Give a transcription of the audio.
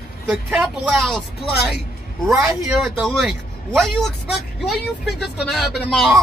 The Temple Owls play right here at the Linc. What do you expect? What do you think is going to happen tomorrow?